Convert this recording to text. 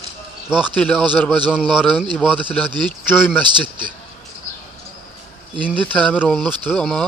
Vaxtilə Azərbaycanlıların ibadət elədiyi Göy məsciddir. İndi təmir olunubdur, amma.